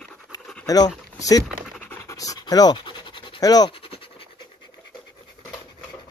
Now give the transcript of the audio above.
Hello, sit. Hello. Hello.